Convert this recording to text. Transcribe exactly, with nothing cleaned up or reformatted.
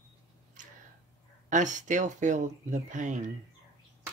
I still feel the pain.